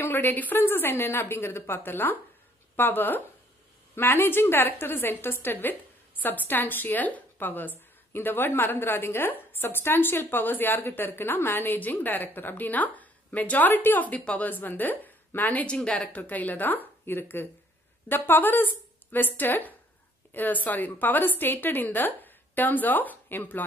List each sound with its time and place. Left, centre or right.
0.0 s a woman's voice: left
15.6 s a woman's voice: centre; by 23.6 s left